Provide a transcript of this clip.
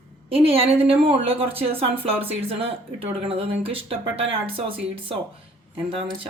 ഇനി ഞാനിതിന്റെ മുകളിൽ കുറച്ച് സൺഫ്ലവർ സീഡ്സാണ് ഇട്ട് കൊടുക്കണത്. നിങ്ങൾക്ക് ഇഷ്ടപ്പെട്ട നട്ട്സോ സീഡ്സോ എന്താണെന്ന് വെച്ചാൽ.